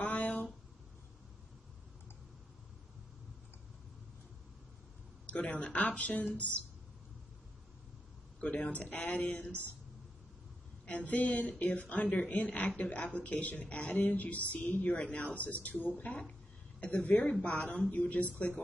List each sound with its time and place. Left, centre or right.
0.0 s a sound: left
5.2 s a woman's voice: left
8.4 s a woman's voice: left
10.9 s a woman's voice: left